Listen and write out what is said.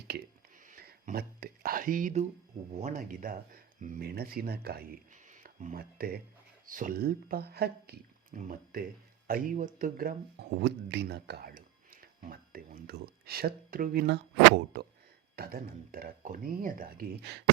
ಮತ್ತು 5 ಒಣಗಿದ ಮೆಣಸಿನಕಾಯಿ, ಮತ್ತು ಸ್ವಲ್ಪ ಅಕ್ಕಿ, ಮತ್ತು 50 ಗ್ರಾಮ್ ಉದ್ದಿನ ಕಾಳು, ಮತ್ತು ಒಂದು ಶತ್ರುವಿನ ಫೋಟೋ. ತದನಂತರ ಕೊನೆಯದಾಗಿ.